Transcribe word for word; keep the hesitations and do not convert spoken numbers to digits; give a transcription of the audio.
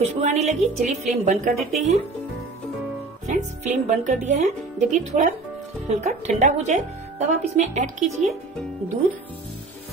खुशबू आने लगी। चलिए फ्लेम बंद कर देते हैं। फ्रेंड्स, फ्लेम बंद कर दिया है। जब ये थोड़ा हल्का ठंडा हो जाए तब आप इसमें ऐड कीजिए दूध।